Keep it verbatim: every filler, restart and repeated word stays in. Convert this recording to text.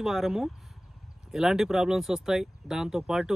వారము ఎలాంటి ప్రాబ్లమ్స్ వస్తాయి, దాంతోపాటు.